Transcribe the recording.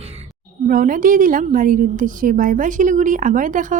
রওনা দিয়ে দিলাম বাড়ির উদ্দেশ্যে। বাই বাই শিলিগুড়ি, আবার দেখা।